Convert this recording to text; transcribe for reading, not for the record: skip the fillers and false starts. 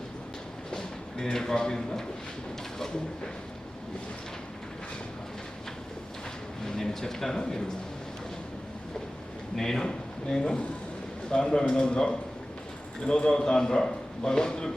మీ దగ్గర కాపీ ఉందా? నేను చెప్తాను, మీరు. నేను తాండ్ర వినోదరావు తాండ్ర భగవంతుడి.